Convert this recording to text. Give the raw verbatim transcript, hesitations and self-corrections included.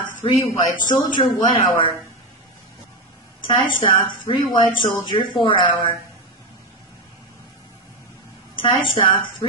Three white soldier one hour. Tie stock three white soldier four hour. Tie stock three.